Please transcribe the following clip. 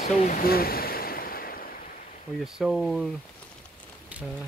So good for your soul.